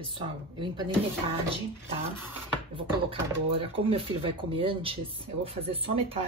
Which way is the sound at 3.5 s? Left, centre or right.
Centre.